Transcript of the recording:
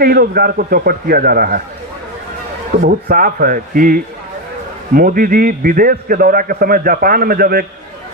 ही रोजगार को चौपट किया जा रहा है। तो बहुत साफ है कि मोदी जी विदेश के दौरा के समय जापान में जब एक